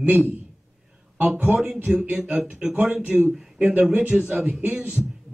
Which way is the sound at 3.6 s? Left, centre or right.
Right.